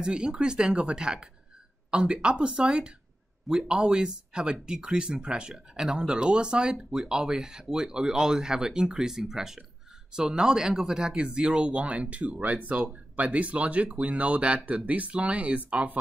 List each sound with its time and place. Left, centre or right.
0.0 s speech: centre